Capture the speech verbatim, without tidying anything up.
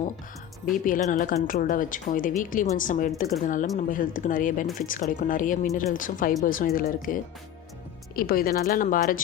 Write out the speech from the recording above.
பிபிஎல்லாம் நல்லா கண்ட்ரோல்டாக வச்சுக்கும். இதை வீக்லி ஒன்ஸ் நம்ம எடுத்துக்கிறதுனால நம்ம ஹெல்த்துக்கு நிறைய பெனிஃபிட்ஸ் கிடைக்கும். நிறைய மினரல்ஸும் ஃபைபர்ஸும் இதில் இருக்குது. இப்போ இதை நல்லா நம்ம அரைச்சி.